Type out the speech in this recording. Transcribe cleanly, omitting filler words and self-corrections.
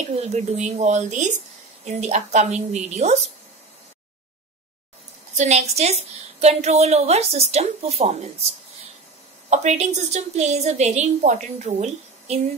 We will be doing all these in the upcoming videos. So next is control over system performance. Operating system plays a very important role in